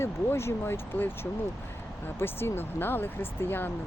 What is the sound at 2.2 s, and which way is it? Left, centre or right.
Speech, left.